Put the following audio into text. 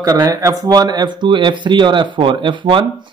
कर रहे हैं F1, F2, F3 और F4। F1,